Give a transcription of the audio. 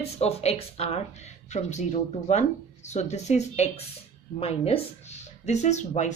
Of x are from 0 to 1. So this is x minus, this is y.